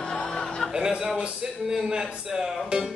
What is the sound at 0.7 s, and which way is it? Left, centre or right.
Mantra, centre.